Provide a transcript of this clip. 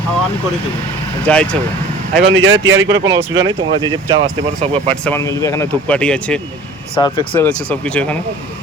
আমি করে দেবো। যা ইচ্ছে হবে। এখন নিজেরা তৈরি করে কোনো অসুবিধা নেই, তোমরা যে যে চাও আসতে পারো, সব বাটি সামান মিলবে এখানে, ধূপকাঠি আছে, সার্ফ এক্সেল আছে, সব কিছু এখানে।